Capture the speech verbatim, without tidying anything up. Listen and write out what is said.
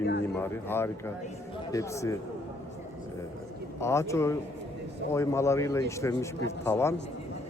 Mimari harika. Hepsi e, ağaç oy- oymalarıyla işlenmiş bir tavan.